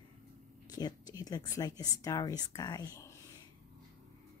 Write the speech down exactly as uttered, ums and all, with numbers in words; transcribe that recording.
Cute. It looks like a starry sky.